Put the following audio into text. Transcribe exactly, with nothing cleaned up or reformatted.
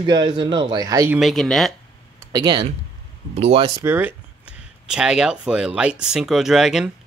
You guys know, like, how you making that? Again, Blue Eye Spirit, tag out for a light Synchro Dragon.